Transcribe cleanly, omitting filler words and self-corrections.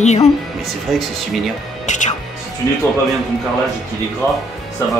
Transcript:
Mais c'est vrai que c'est si mignon. Ciao, ciao. Si tu nettoies pas bien ton carrelage et qu'il est gras, ça va.